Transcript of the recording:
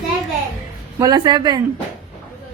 7. Walang 7.